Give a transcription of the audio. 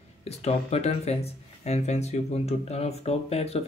Stop button friends. And friends, you want to turn off talkback, so.